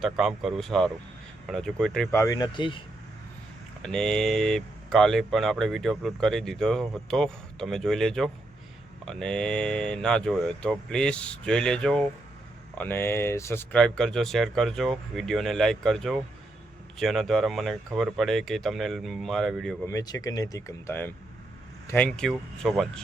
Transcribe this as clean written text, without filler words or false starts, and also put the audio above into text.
કામ કરવું સારું. પણ હજુ કોઈ ટ્રીપ આવી નથી. અને કાલે પણ આપણે વિડીયો અપલોડ કરી દીધો હતો, તમે જોઈ લેજો. અને ના જોયો તો પ્લીઝ જોઈ લેજો અને સબસ્ક્રાઈબ કરજો, શેર કરજો, વિડીયોને લાઈક કરજો, જેના દ્વારા મને ખબર પડે કે તમને મારા વિડીયો ગમે છે કે નથી ગમતા એમ. Thank you so much.